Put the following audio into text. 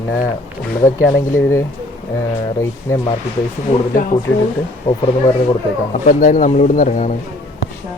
പിന്നെ ഉള്ളതൊക്കെ ആണെങ്കിൽ ഇവർ റേറ്റിന് MRP price കൂടുതൽ കൂട്ടിയിട്ടിട്ട് ഓഫർ എന്ന് പറഞ്ഞ് കൊടുത്തേക്കാം. അപ്പോൾ എന്തായാലും നമ്മളിവിടുന്ന് ഇറങ്ങാണ്.